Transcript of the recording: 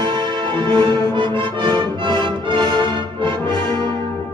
(no speech)